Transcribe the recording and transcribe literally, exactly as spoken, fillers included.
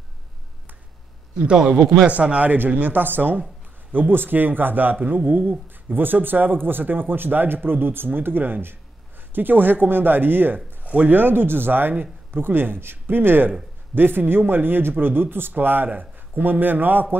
Então, eu vou começar na área de alimentação. Eu busquei um cardápio no Google e você observa que você tem uma quantidade de produtos muito grande. O que que eu recomendaria, olhando o design, para o cliente? Primeiro, definir uma linha de produtos clara, com uma menor quantidade.